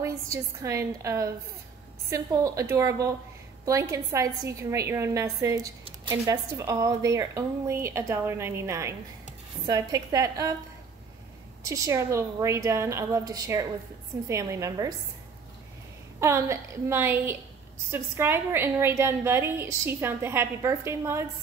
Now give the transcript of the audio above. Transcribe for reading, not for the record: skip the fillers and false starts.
Always just kind of simple, adorable, blank inside so you can write your own message, and best of all, they are only $1.99. So I picked that up to share a little Rae Dunn. I love to share it with some family members. My subscriber and Rae Dunn buddy, she found the happy birthday mugs.